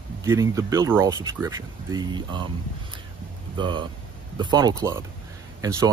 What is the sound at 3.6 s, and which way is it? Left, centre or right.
Speech, centre.